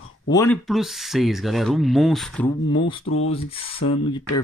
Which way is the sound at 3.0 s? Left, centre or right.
Left.